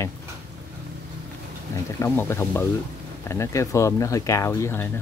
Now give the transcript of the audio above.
Này chắc đóng một cái thùng bự, tại nó cái phơm nó hơi cao với hơi nó.